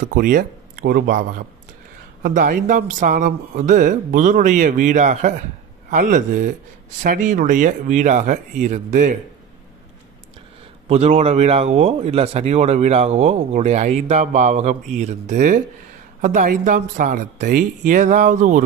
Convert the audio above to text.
க்குரிய ஒரு பாவகம். அந்த ஐந்தாம் ஸ்தானம் புதனுடைய வீடாக அல்லது சனியினுடைய வீடாக இருந்து, புதனோட வீடாகவோ இல்லை சனியோட வீடாகவோ உங்களுடைய ஐந்தாம் பாவகம் இருந்து அந்த ஐந்தாம் ஸ்தானத்தை ஏதாவது ஒரு